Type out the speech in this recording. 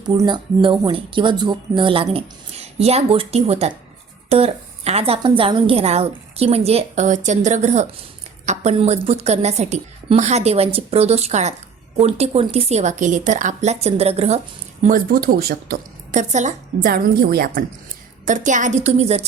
पूर्ण न होणे किंवा झोप न लागणे या गोष्टी होतात. तर आज आपण जाणून घेणार आहोत की म्हणजे चंद्रग्रह आपण मजबूत करण्यासाठी महादेवांची प्रदोष काळात कोणती कोणती सेवा केली तर आपला चंद्रग्रह मजबूत होऊ शकतो. तर चला जाणून घेऊया आपण. तर त्याआधी तुम्ही जर